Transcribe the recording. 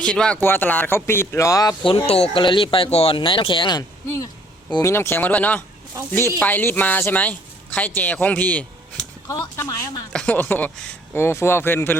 คิดว่ากลัวตลาดเขาปิดเหรอฝนตกก็เลยรีบไปก่อนไหนน้ำแข็งอ่ะ นี่ไง โอ้มีน้ำแข็งมาด้วยเนาะ ของฟ รีบไปรีบมาใช่ไหมใครแจกของพี่ เขาสมัยเอามา โอ้โหโอ้พวกเพิ่น